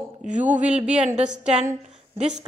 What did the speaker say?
You will be understand this.